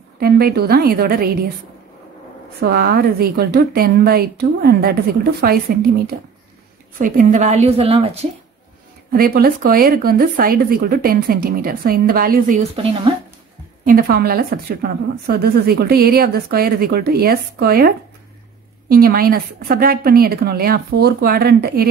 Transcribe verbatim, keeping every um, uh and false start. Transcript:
Ten by two தான் இதோட radius. So r is equal to ten by two and that is equal to five centimeter. So இப்போ இந்த values எல்லாம் வச்சு, அதே போல் ஸ்கொயருக்கு வந்து side is equal to ten centimeter. So இந்த வேல்யூஸை யூஸ் பண்ணி நம்ம இந்த ஃபார்முலால சப்ஸ்டியூட் பண்ண போகிறோம். So this is equal to area of the square is equal to S square. இங்கே மைனஸ் சப்ராக்ட் பண்ணி எடுக்கணும் இல்லையா? Four quadrant area.